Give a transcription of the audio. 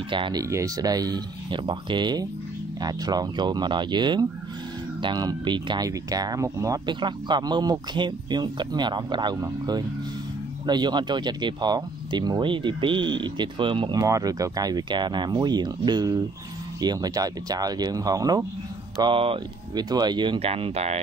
ការនិយាយស្ដីរបស់គេអាចឆ្លងចូលមកដល់យើង តាំងអំពីកាយវិការមុខមាត់។ ពេលខ្លះក៏មើលមុខគេ យើងគិតមានអារម្មណ៍ក្តៅមកឃើញដល់យើងអត់ចូលចិត្តគេផង ទី1 ទី2 គេធ្វើមុខមាត់ឬក៏កាយវិការណាមួយយើងឌឺ យើងបញ្ចោចបញ្ចោលយើងផងនោះ ក៏វាធ្វើឲ្យយើងកាន់តែ